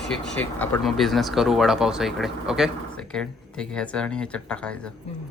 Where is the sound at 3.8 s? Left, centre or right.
Centre.